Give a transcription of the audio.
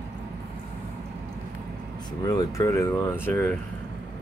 Some really pretty ones here.